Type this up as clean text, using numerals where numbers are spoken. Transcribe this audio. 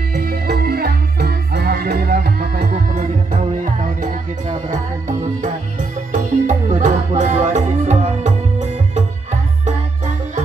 Alhamdulillah, Bapak Ibu, perlu diketahui tahun ini kita berhasil meluluskan 72 siswa.